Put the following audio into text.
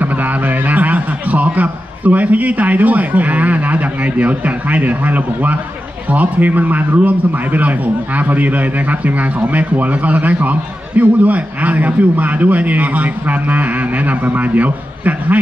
ธรรมดาเลยนะฮะ ขอกับสวยขยี้ใจด้วยนะจากไงเดี๋ยวจัดให้เดี๋ยวให้เราบอกว่าขอเพลงมันๆร่วมสมัยไปเลย ผม พอดีเลยนะครับทีมงานของแม่ครัวแล้วก็ทางด้านของพี่อูด้วยนะครับพี่อูมาด้วยนี่ในครั้งหน้าแนะนำกันมาเดี๋ยวจัดให้